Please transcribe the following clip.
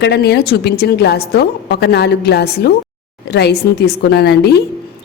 ఇక్కడ నేను చూపించిన గ్లాస్తో ఒక 4 గ్లాసులు రైస్ని తీసుకున్నానండి.